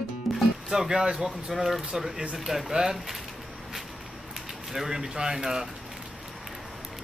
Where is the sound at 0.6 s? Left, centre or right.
Centre.